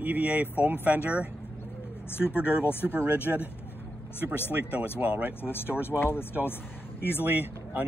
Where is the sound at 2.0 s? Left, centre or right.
Left.